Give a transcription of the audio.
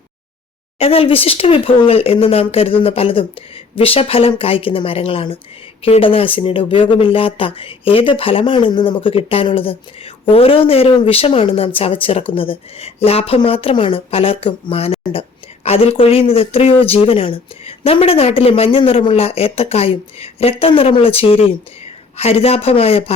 എന്നാൽ വിശിഷ്ട വിഭവങ്ങൾ എന്ന് നാം കരുതുന്ന പലതും വിഷഫലം കായ്ക്കുന്ന മരങ്ങളാണ്. കീടനാശിനിയുടെ ഉപയോഗമില്ലാത്ത ഏത് ഫലമാണെന്ന് നമുക്ക് കിട്ടാനുള്ളത്? ഓരോ നേരവും വിഷമാണ് നാം ചവച്ചിറക്കുന്നത്. ലാഭം മാത്രമാണ് പലർക്കും മാനദണ്ഡം. അതിൽ കൊഴിയുന്നത് എത്രയോ ജീവനാണ്. നമ്മുടെ നാട്ടിലെ മഞ്ഞ നിറമുള്ള ഏത്തക്കായും രക്തം നിറമുള്ള ചീരയും ഹരിതാഭമായ.